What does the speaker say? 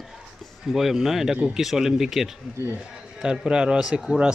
বয়ম না, এটা কুকিজ অলিম্পিকের। জি। তারপরে আরও আছে কোরা।